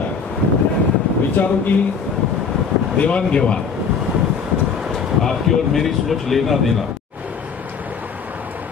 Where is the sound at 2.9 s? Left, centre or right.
Left.